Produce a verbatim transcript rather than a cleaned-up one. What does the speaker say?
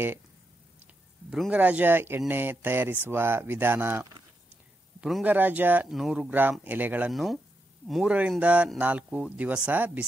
ಭೃಂಗರಾಜ ಎಣ್ಣೆ ತಯಾರಿಸುವ ವಿಧಾನ: ಭೃಂಗರಾಜ ನೂರು ಗ್ರಾಂ ಎಲೆಗಳನ್ನು ಮೂರರಿಂದ ನಾಲ್ಕು ದಿವಸ ಬಿಸಿ.